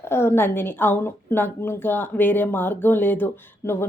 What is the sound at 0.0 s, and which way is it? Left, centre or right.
Speech, left.